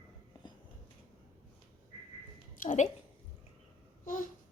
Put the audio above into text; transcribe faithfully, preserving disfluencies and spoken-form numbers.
अरे.